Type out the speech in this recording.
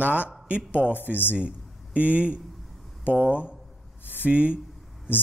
Na hipófise. Hipófise.